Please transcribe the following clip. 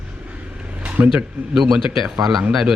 มันจะดูเหมือนจะแกะฝาหลังได้ด้วย